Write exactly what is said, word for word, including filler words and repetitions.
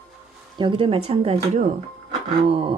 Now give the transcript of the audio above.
여기도 마찬가지로 어,